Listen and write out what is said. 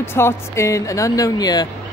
Tots in an unknown year.